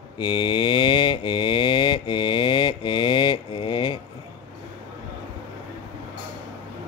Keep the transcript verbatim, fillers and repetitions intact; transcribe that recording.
Eh, eh, eh, eh, eh.